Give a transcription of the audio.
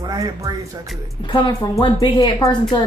When I had braids, I could. Coming from one big head person to